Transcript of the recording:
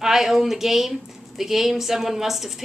I own the game. The game someone must have